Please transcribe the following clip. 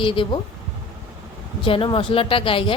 দিয়ে দেব, যেন মশলাটা গায়ে গায়ে।